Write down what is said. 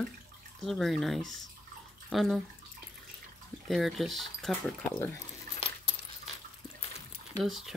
Those are very nice. Oh no, they're just copper color. Those.